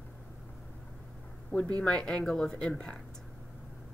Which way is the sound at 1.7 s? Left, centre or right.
Centre.